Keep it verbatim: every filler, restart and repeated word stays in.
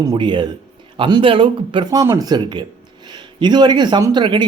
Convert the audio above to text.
முடியாது. அந்த அளவுக்கு பெர்ஃபார்மன்ஸ் இருக்குது. இது வரைக்கும் சமுத்திரக்கனி.